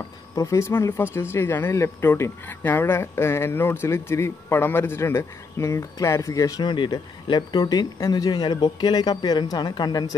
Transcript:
Prophase വണ്ണിൽ first സ്റ്റേജാണ് ലെപ്റ്റോട്ടീൻ. ഞാനിവിടെ എന്റെ നോട്ട്സിൽ ഇച്ചിരി പടം വരച്ചിട്ടുണ്ട് നിങ്ങൾക്ക് ക്ലാരിഫിക്കേഷന് വേണ്ടിയിട്ട്. ലെപ്റ്റോട്ടീൻ എന്ന് വെച്ച് കഴിഞ്ഞാൽ bouquet like appearance ആണ്.